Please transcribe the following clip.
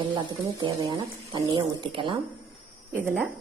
எல்லாத்துக்குமே தேவையான தண்ணியை ஊற்றிக்கலாம். இதில்.